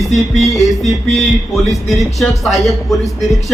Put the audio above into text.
DCP, ACP, police निरीक्षक, सहाय्यक police निरीक्षक.